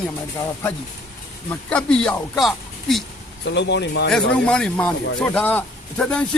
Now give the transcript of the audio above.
နေရာမှာတခါဖတ်ကြည့်မကပ္ပိယကိုကပိ စလုံးပေါင်းနေမှား အဲစလုံးမားနေမားနေဆိုတော့ဒါအထက်တန်း